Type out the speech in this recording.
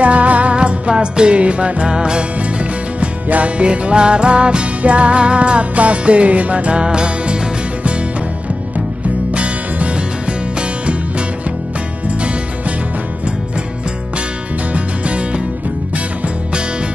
Pasti menang, yakinlah rakyat pasti menang.